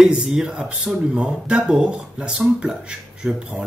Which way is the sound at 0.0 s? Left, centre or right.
Centre.